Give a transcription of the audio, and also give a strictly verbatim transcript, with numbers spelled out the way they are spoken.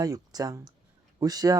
육 장. 웃시야.